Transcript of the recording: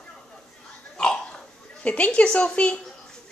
Say thank you, Sophie.